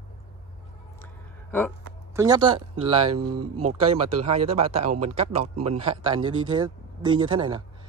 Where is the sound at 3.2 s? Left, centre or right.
Right.